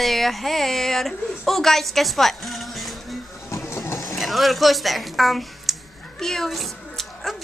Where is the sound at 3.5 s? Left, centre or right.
Left.